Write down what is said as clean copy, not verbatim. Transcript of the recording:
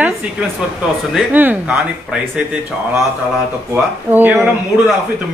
Sequence work తో వస్తుంది, కానీ ప్రైస్ అయితే చాలా చాలా తక్కువ, కేవలం 349.